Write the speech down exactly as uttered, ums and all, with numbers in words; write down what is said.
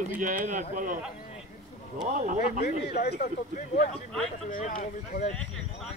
Sich erinnert, Hey, Baby, da ist das doch drin, sieben Meter vielleicht, warum ich verletzt.